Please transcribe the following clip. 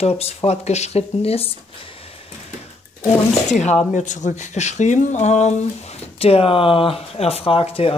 Ob es fortgeschritten ist. Und die haben mir zurückgeschrieben, er fragte,